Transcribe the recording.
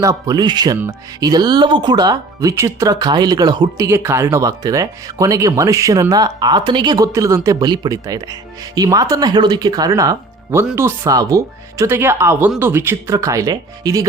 Pollution ಇದೆಲ್ಲವೂ ಕೂಡ ವಿಚಿತ್ರ ಕಾಯಿಲೆಗಳ ಹುಟ್ಟಿಗೆ ಕಾರಣವಾಗ್ತಿದೆ. ಕೊನೆಗೆ ಮನುಷ್ಯನನ್ನ ಆತನಿಗೆ ಗೊತ್ತಿಲ್ಲದಂತೆ ಬಲಿ ಪಡಿತಾ ಇದೆ. ಈ ಮಾತನ್ನ ಹೇಳೋದಕ್ಕೆ ಕಾರಣ ಒಂದು ಸಾವು, ಜೊತೆಗೆ ಆ ಒಂದು ವಿಚಿತ್ರ ಕಾಯಿಲೆ ಇದೀಗ.